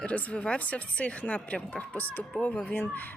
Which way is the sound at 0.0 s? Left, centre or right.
Left.